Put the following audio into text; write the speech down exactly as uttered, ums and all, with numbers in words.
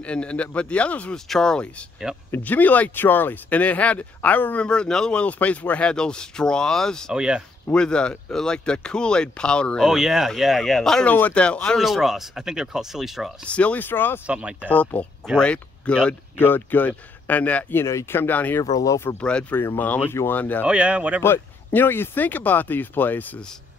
And, and but the others was Charlie's. Yep. And Jimmy liked Charlie's. And it had, I remember another one of those places where it had those straws. Oh, yeah. With a, like the Kool-Aid powder in it. Oh, yeah, yeah, yeah. The silly, I don't know what that, I don't know. silly Straws. I think they're called silly straws. Silly straws? Something like that. Purple. Yeah. Grape. Good, Yep. Yep. good, good. And that, you know, you come down here for a loaf of bread for your mom mm-hmm. if you wanted to. Oh, yeah, whatever. But, you know, you think about these places.